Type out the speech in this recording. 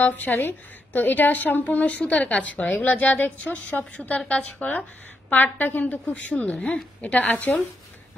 সব শাড়ি। তো এটা সম্পূর্ণ সুতার কাজ করা, এগুলা যা দেখছো সব সুতার কাজ করা। পাড়টা কিন্তু খুব সুন্দর। হ্যাঁ, এটা আঁচল।